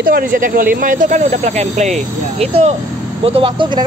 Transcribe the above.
Itu kalau di ZX25 itu kan udah plug and play. Ya. Itu butuh waktu kira-kira.